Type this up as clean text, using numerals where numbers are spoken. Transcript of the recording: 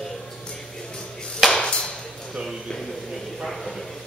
So you need to get the proper.